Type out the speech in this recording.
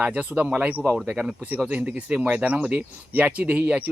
राजासुद्धा मलाही खूप आवडतं आहे, कारण पुसेगावचं हिंदकेसरी मैदानामध्ये याची देही याची.